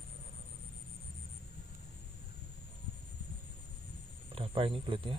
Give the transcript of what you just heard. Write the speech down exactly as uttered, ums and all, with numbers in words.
Berapa ini belutnya?